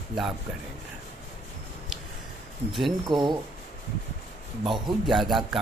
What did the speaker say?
लाभ करेगा। जिनको बहुत ज़्यादा।